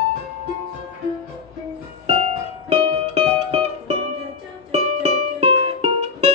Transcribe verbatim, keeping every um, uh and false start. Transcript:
(no speech)